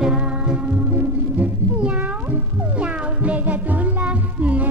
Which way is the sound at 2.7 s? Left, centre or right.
Right.